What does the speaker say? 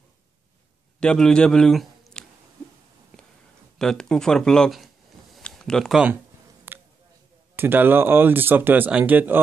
www.ufarblog.com to download all the softwares and get